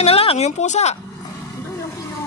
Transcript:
Na lang, yung pusa.